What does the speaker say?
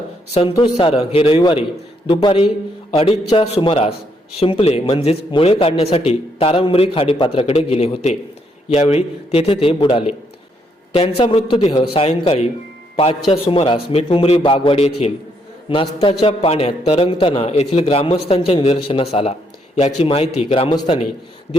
संतोष सारंग हे रविवारी दुपारी 2:30च्या सुमारास शिंपले म्हणजेच मुळे काढण्यासाठी तारामुंबरी खाडीपात्राकडे गेले होते. यावेळी तेथे ते बुडाले. त्यांचा मृतदेह सायंकाळी 5च्या सुमारास मिठमुंबरी बागवाडी येथील नास्ताच्या पाण्यात तरंगताना येथील ग्रामस्थांच्या निदर्शनास आला. याची माहिती ग्रामस्थांनी.